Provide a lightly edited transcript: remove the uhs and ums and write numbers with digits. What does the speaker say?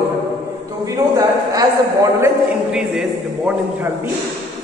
enthalpy. So we know that as the bond length increases, the bond enthalpy